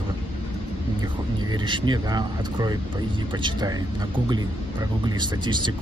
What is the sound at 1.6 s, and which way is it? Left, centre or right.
Speech, centre.